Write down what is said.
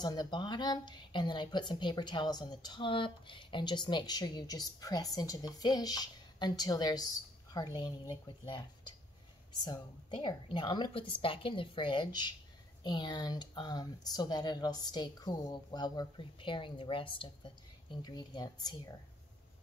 On the bottom, and then I put some paper towels on the top, and just make sure you just press into the fish until there's hardly any liquid left. So there. Now I'm going to put this back in the fridge, and so that it'll stay cool while we're preparing the rest of the ingredients here.